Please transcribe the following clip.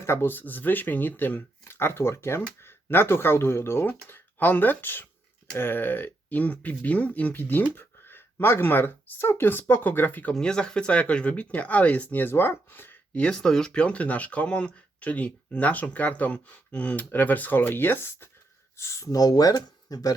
Electabuzz z wyśmienitym artworkiem. Natu How Do You Do, Honedge, Impidimp, Magmar z całkiem spoko grafiką, nie zachwyca jakoś wybitnie, ale jest niezła. Jest to już piąty nasz common, czyli naszą kartą Reverse Holo jest Snover.